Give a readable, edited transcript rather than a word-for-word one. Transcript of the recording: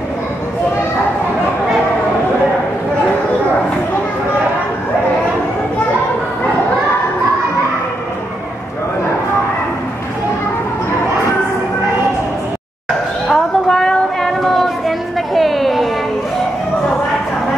All the wild animals in the cage.